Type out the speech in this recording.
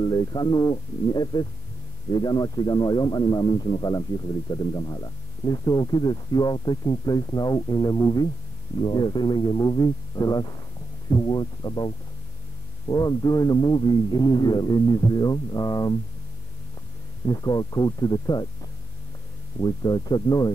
התחלנו מאפס והגענו עד שהגענו היום, אני מאמין שנוכל להמשיך ולהתקדם גם הלאה. Mr. Urquidez, you are taking place now in a movie. You are filming a movie. Tell us few words about. Well, I'm doing a movie in Israel. In Israel. And it's called Code to the Touch with Chuck Norris.